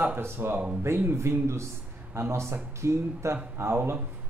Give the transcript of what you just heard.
Olá pessoal, bem-vindos à nossa quinta aula.